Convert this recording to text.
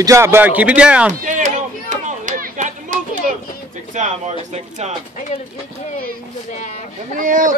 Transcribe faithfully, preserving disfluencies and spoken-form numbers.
Good job, bud. Keep it down. Come on, you got to move a little. Take your time, Marcus. Take your time. I got a big head in the back. Somebody else.